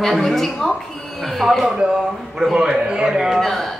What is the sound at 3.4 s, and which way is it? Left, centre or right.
Speech, centre.